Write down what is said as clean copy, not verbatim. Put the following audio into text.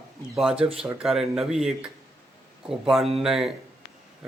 ભાજપ સરકારે નવી એક કૌભાંડને.